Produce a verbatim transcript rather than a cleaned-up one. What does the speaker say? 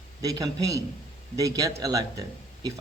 They campaign. They get elected. If